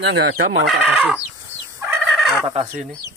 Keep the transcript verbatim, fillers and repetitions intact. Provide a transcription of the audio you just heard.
Nggak ada, mau tak kasih, mau tak kasih ini.